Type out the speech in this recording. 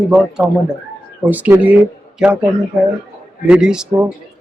बहुत कॉमन है और उसके लिए क्या करने का है, लेडीज़ को।